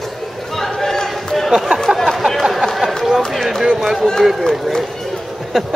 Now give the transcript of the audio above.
Well, if you're gonna do it, might as well do it big, right?